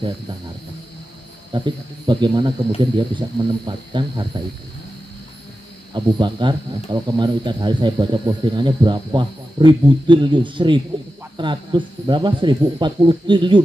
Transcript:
Tentang harta. Tapi bagaimana kemudian dia bisa menempatkan harta itu. Abu Bakar, nah, kalau kemarin Ustadz Hari saya baca postingannya berapa ribu triliun, 1400 berapa 1040 triliun.